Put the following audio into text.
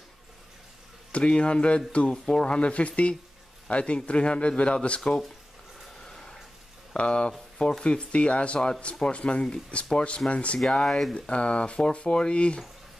300 to 450. I think 300 without the scope. 450 I saw at Sportsman's Guide. 440.